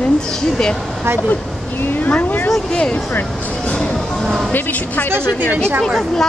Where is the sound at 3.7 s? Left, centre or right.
Centre.